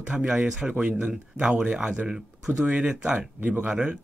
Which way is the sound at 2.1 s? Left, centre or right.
Centre.